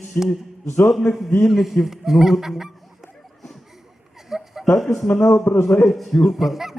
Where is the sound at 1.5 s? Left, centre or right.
Centre.